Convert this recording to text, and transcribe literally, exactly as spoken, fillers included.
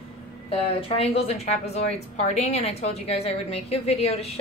The triangles and trapezoids parting, and I told you guys I would make you a video to show.